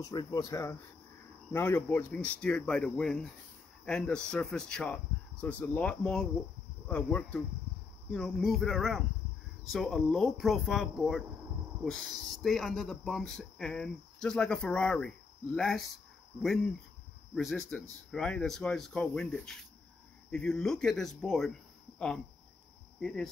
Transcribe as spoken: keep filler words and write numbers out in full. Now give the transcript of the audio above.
Race boards have. Now your board's being steered by the wind and the surface chop. So it's a lot more uh, work to, you know, move it around. So a low profile board will stay under the bumps, and just like a Ferrari, less wind resistance, right? That's why it's called windage. If you look at this board, um, it is